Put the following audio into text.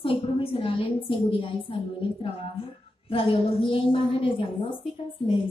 Soy profesional en seguridad y salud en el trabajo, radiología e imágenes diagnósticas, medicina.